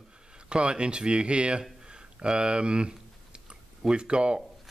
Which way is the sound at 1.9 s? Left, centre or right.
Right.